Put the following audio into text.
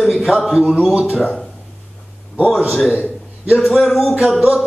Mi kaplju unutra. Bože, jel tvoja ruka